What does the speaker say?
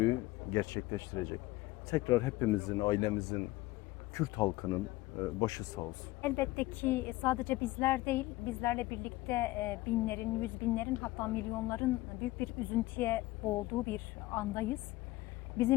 Gerçekleştirecek. Tekrar hepimizin, ailemizin, Kürt halkının başı sağ olsun. Elbette ki sadece bizler değil, bizlerle birlikte binlerin, yüz binlerin, hatta milyonların büyük bir üzüntüye boğulduğu bir andayız. Bizim